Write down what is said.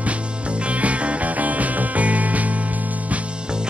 (no speech)